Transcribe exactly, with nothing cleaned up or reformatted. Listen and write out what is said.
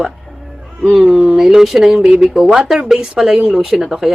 Mm, may lotion na yung baby ko. Water-based pala yung lotion na to. Kaya